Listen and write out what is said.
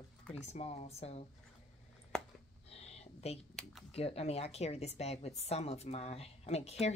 Pretty small, so they go, I mean, I carry this bag with some of my, I mean, carry.